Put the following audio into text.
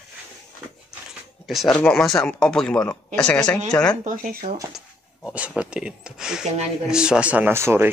Guys, arep mau masak apa gimana? Eseng-eseng jangan? Sesuk. Oh, seperti itu. Jangan. Suasana sore.